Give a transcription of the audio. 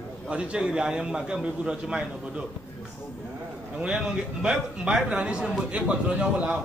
Ọchịchị gịrị anyị mma kemgbe ikwuru ọchịchị anyị n'obodo. Enwere mgbe anyị bịara n'isi mbụ, ịkpọtụrụ onye ọbụla ahụ.